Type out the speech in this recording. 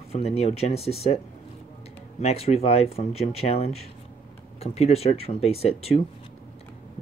From the Neo Genesis set, Max Revive from Gym Challenge, Computer Search from Base Set 2,